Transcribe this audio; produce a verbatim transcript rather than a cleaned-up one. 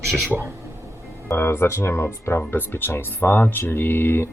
Przyszło. E, Zaczniemy od spraw bezpieczeństwa, czyli